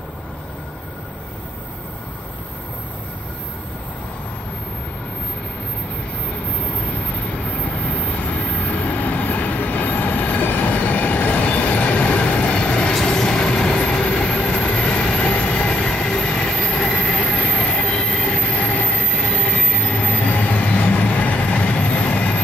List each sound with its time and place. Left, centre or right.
7.5 s vehicle: left
13.0 s vehicle: centre
15.7 s train: centre
18.6 s train: left
19.1 s train: left
20.0 s train: left